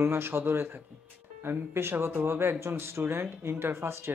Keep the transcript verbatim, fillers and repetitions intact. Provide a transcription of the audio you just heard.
খুলনা সদরে থাকি। আমি পেশাগতভাবে একজন student, inter first year.